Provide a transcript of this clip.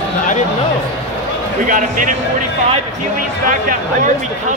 I didn't know. We got a minute 45. If he leans back that far, we come.